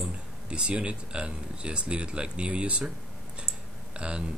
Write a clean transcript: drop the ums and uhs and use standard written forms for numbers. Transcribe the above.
This unit and just leave it like new user, and